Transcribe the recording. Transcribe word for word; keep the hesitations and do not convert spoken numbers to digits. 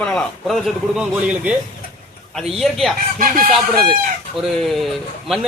பண்ணலாம். புரதச்சத்து கொடுக்கும் கோழிகளுக்கு. அது இயற்கையாக கிண்டி சாப்பிட்றது. ஒரு மண்.